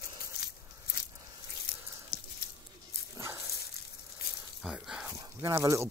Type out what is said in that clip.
Right, we're going to have a little